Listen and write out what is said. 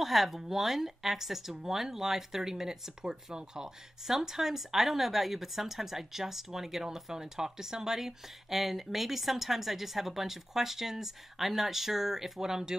Have one access to one live 30-minute support phone call. Sometimes, I don't know about you, but sometimes I just want to get on the phone and talk to somebody. And maybe sometimes I just have a bunch of questions. I'm not sure if what I'm doing